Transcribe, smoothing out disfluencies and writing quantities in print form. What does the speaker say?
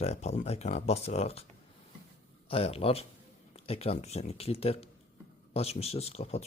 Yapalım. Ekrana bastırarak ayarlar. Ekran düzeni kilite açmışız. Kapat.